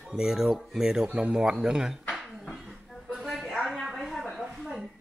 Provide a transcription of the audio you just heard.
មេរោគក្នុងមាត់អញ្ចឹងណា ប៉ុន្តែគេឲ្យញ៉ាំអីហើយបាត់ដុសធ្មេញ។